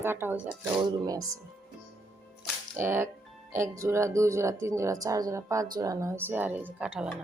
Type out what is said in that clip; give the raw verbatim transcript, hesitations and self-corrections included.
কাটা হয়েছে, একটা ওই রুমে আছে। এক এক জোড়া, দুই জোড়া, তিন জোড়া, চার জোড়া, পাঁচ জোড়া আনা হয়েছে। আর এই যে কাঁঠাল আনা।